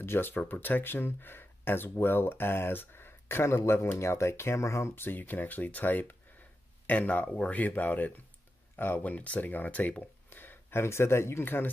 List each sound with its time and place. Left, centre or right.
0.0 s speech: left